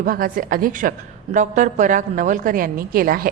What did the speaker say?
विभागाचे अधीक्षक डॉक्टर पराग नवलकर यांनी केलं आहे.